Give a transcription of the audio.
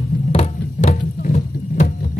(no speech)